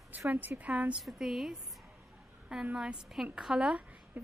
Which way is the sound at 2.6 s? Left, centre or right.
Centre.